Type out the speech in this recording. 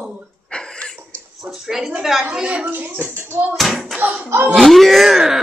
So it's creating the vacuum. Yeah!